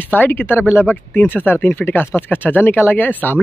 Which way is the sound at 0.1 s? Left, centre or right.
Left.